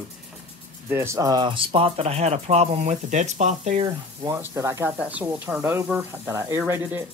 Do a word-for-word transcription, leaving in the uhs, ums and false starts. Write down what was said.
This uh, spot that I had a problem with, the dead spot there, once that I got that soil turned over, that I aerated it,